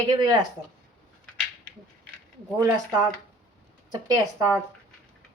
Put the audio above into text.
वेगवेगळे असतात, गोल असतात, चपटे असतात.